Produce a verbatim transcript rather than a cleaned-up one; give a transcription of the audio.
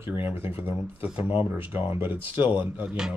And everything for the, the thermometer's gone, but it's still, uh, you know,